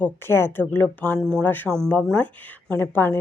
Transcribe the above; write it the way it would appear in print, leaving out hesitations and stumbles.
পক্ষে এতগুলো পান মোড়া সম্ভব নয়, মানে পানের।